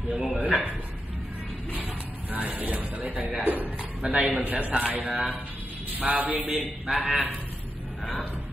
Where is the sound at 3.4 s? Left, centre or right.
Right.